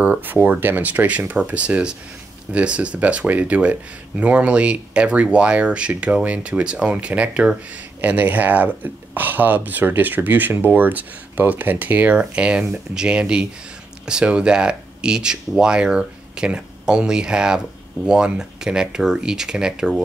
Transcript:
For demonstration purposes, this is the best way to do it. Normally, every wire should go into its own connector, and they have hubs or distribution boards, both Pentair and Jandy, so that each wire can only have one connector. Each connector will